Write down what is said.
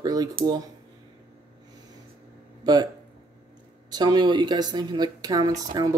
Really cool. But tell me what you guys think in the comments down below.